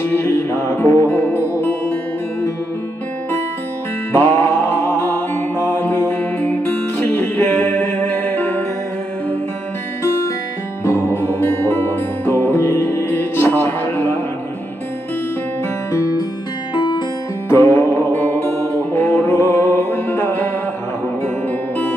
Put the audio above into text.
지나고 만나던 길에 먼동이 찬란히 떠오른다오.